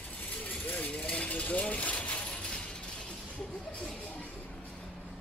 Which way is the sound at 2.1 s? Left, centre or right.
Left.